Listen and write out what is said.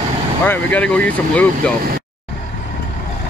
All right, we gotta go use some lube though.